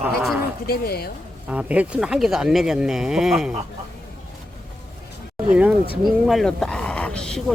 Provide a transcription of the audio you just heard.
배추는 그대로예요. 아, 배추는 한 개도 안 내렸네. 여기는 정말로 딱 쉬고.